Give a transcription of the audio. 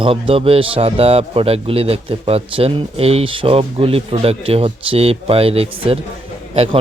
ধবধবে সাদা প্রোডাক্টগুলি দেখতে পাচ্ছেন, এই সবগুলি প্রোডাক্টই হচ্ছে পাইরেক্সের। এখন।